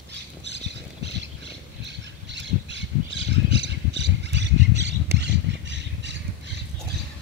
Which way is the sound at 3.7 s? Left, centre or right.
Right.